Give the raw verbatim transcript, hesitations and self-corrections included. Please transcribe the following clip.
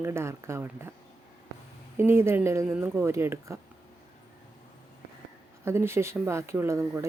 ഡാർക്കാവണ്ട. ഇനി ഇത് എണ്ണയിൽ നിന്നും കോരിയെടുക്കാം. അതിനുശേഷം ബാക്കിയുള്ളതും കൂടെ.